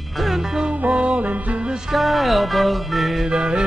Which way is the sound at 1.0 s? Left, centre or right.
Right.